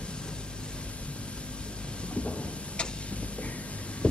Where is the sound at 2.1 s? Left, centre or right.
Left.